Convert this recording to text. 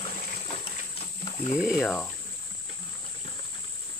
Yeah.